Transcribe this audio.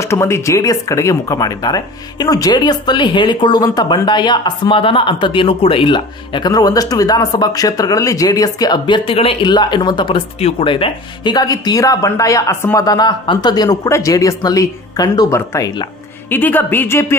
ಮಂದಿ ಜೆಡಿಎಸ್ ಕಡೆಗೆ ಮುಖ ಮಾಡಿದ್ದಾರೆ. ಇನ್ನು ಜೆಡಿಎಸ್ ನಲ್ಲಿ ಹೇಳಿಕೊಳ್ಳುವಂತ ಬಂಡಾಯ, ಅಸಮಾಧಾನ ಅಂತದ್ದೇನೂ ಕೂಡ ಇಲ್ಲ. ಯಾಕಂದ್ರೆ ಒಂದಷ್ಟು ವಿಧಾನಸಭಾ ಕ್ಷೇತ್ರಗಳಲ್ಲಿ ಜೆಡಿಎಸ್ಗೆ ಅಭ್ಯರ್ಥಿಗಳೇ ಇಲ್ಲ ಎನ್ನುವಂತ ಪರಿಸ್ಥಿತಿಯೂ ಕೂಡ ಇದೆ. ಹೀಗಾಗಿ ತೀರಾ ಬಂಡಾಯ, ಅಸಮಾಧಾನ ಅಂತದ್ದೇನೂ ಕೂಡ ಜೆಡಿಎಸ್ನಲ್ಲಿ ಕಂಡು ಬರ್ತಾ ಇಲ್ಲ. ಇದೀಗ ಬಿಜೆಪಿ.